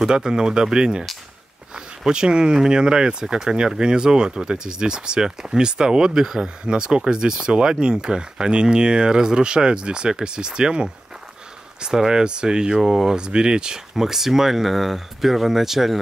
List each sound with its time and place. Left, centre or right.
0.0 s speech: centre
2.0 s speech: centre